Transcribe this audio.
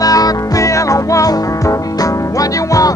Like being a woman. What you want?